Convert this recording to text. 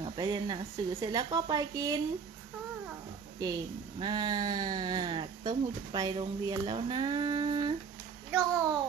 ไปเรียนหนังสือเสร็จแล้วก็ไปกิน ข้าว เก่งมากเต้าหู้จะไปโรงเรียนแล้วนะ โด。